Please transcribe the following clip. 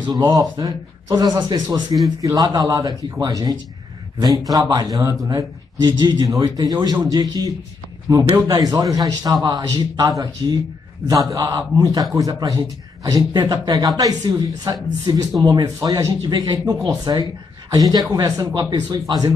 O Lopes, né? Todas essas pessoas queridas que lado a lado aqui com a gente, vem trabalhando, né? De dia e de noite. Hoje é um dia que não deu 10 horas, eu já estava agitado aqui, dá muita coisa pra gente. A gente tenta pegar 10 serviços num momento só e a gente vê que a gente não consegue. A gente é conversando com a pessoa e fazendo.